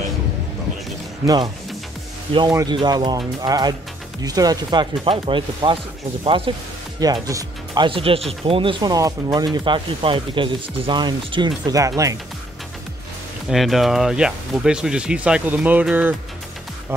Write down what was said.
No, you don't want to do that long. You still got your factory pipe, right? The plastic, was it plastic? Yeah, just I suggest just pulling this one off and running your factory pipe because it's designed, it's tuned for that length. And yeah, we'll basically just heat cycle the motor.